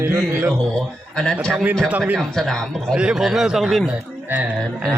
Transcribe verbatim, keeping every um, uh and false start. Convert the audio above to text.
ที่โอ้โหอันนั้นแชมป์แชมป์ประจำสนามของ ไม่ใช่ผมนะตองวิน เออ